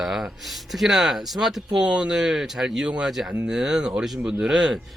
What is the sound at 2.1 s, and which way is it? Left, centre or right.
Speech, centre.